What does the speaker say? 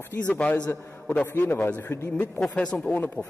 Auf diese Weise oder auf jene Weise, für die mit Profess und ohne Profess.